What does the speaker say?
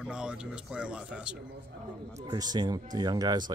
Knowledge and just play a lot faster. Are you seeing the young guys like